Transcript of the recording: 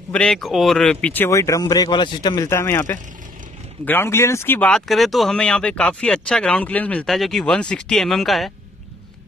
Break और पीछे वही ड्रम ब्रेक वाला सिस्टम मिलता है हमें यहाँ पे। ग्राउंड क्लियरेंस की बात करें तो हमें यहाँ पे काफ़ी अच्छा ग्राउंड क्लियरेंस मिलता है जो कि 160 mm का है।